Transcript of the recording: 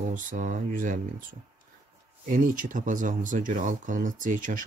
Olsa 150 çox. N-i 2 tapacağımıza görə alkanımız C2H.